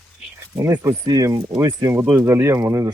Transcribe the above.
У них посіємо, висіємо, водою зальємо, вони.